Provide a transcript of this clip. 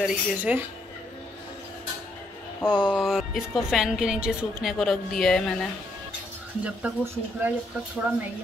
तरीके से, और इसको फ़ैन के नीचे सूखने को रख दिया है मैंने। जब तक वो सूख रहा है जब तक थोड़ा मैगी।